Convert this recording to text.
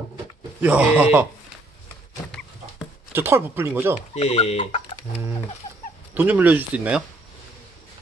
이야. 저 털 부풀린 거죠? 예. 돈 좀 빌려주실 수 있나요?